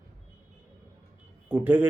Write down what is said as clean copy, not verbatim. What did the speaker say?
कुठे गेले?